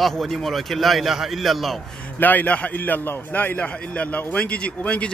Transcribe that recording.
Wa ni'mal wakil. La ilaha illallah, la ilaha illallah, la ilaha illallah. Ubangiji, Ubangiji.